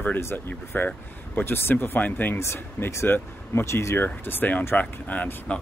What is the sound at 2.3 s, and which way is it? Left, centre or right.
Speech, left.